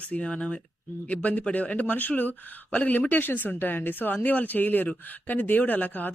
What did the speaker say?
మనం ఇబ్బంది పడే అంటే మనుషులు వాళ్ళకి లిమిటేషన్స్ ఉంటాయండి. సో అన్నీ వాళ్ళు చేయలేరు. కానీ దేవుడు అలా కాదు.